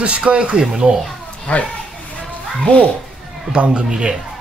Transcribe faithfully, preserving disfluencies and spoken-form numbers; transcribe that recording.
飾エフエムのはい。某番組で。